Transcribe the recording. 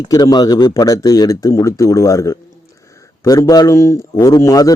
சீக்கிரமாகவே படத்தை எடுத்து முடித்து விடுவார்கள். பெரும்பாலும் ஒரு மாத.